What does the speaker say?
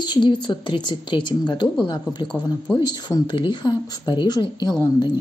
1933 году была опубликована повесть «Фунты лиха» в Париже и Лондоне.